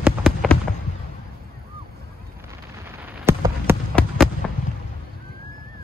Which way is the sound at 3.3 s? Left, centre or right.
Centre.